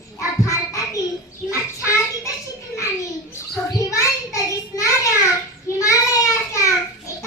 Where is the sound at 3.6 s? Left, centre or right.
Left.